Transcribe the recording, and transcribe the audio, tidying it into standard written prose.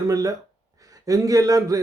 ஜெர்மனில் எங்கெல்லாம்.